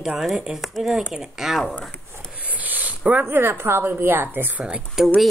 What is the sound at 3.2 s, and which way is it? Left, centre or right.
A woman's voice, right.